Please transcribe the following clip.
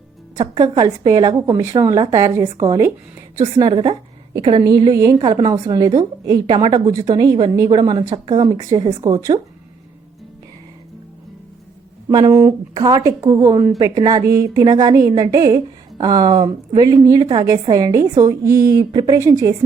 చక్కగా కలిసిపోయేలాగా ఒక మిశ్రమంలా తయారు చేసుకోవాలి. చూస్తున్నారు కదా, ఇక్కడ నీళ్లు ఏం కలపన అవసరం లేదు. ఈ టమాటా గుజ్జుతోనే ఇవన్నీ కూడా మనం చక్కగా మిక్స్ చేసేసుకోవచ్చు. మనము ఘాట్ ఎక్కువగా పెట్టినా అది తినగానే ఏంటంటే వెళ్ళి నీళ్లు తాగేస్తాయండి. సో ఈ ప్రిపరేషన్ చేసిన